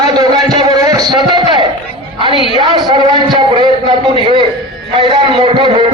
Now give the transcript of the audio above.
दोघांच्या बरोबर सतत आहे आणि या सर्वांच्या प्रयत्नातून हे मैदान मोठं.